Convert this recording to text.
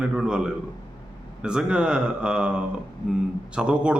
అనేటువంటి వాళ్ళు ఎవరు నిజంగా చదవకూడదు.